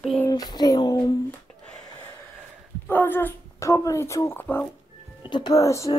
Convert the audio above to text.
Being filmed. But I'll just probably talk about the person.